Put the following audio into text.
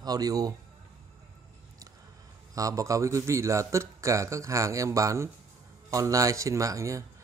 Audio. Báo cáo với quý vị là tất cả các hàng em bán online trên mạng nhé.